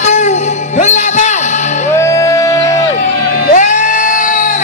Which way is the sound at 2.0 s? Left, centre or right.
Centre.